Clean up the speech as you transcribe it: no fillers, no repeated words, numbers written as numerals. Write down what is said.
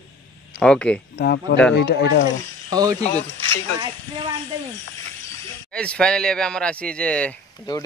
Okay. ତାପରେ ଏଇଟା ହବ। ହଉ, ଠିକ ଅଛି। ଗାଇସ୍, ଫାଇନାଲି ଏବେ ଆମର ଆସିଛେ ଯୋଉଠି।